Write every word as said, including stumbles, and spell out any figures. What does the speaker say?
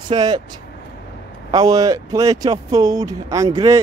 Accept our plate of food and great.